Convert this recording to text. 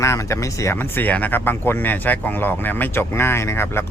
หน้ามันจะไม่เสียมันเสียนะครับ บางคนเนี่ยใช้กล่องหลอกเนี่ยไม่จบง่ายนะครับแล้ว